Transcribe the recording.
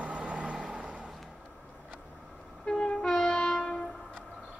(no speech)